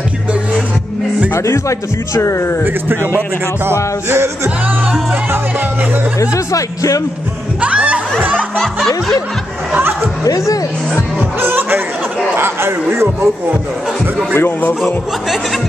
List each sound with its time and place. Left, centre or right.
1.3 s a man's voice: left
2.6 s speech: right
7.6 s a sound: right
8.7 s snicker: centre
11.4 s a sound: right
12.9 s speech: right
14.3 s a man's voice: left